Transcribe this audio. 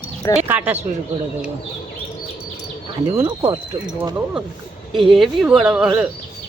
কাটা শুরু করে দেবো। আলুগুলো কত বড়, হেভি বড় বড়।